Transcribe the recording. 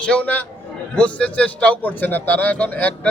না, বুঝতে চেষ্টাও করছে না। তারা এখন একটা।